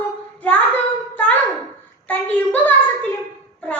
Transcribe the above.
രാഗവും താളവും തന്റെ ഉപവാസത്തിലും.